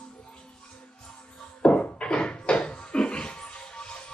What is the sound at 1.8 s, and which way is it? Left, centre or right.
Music, left.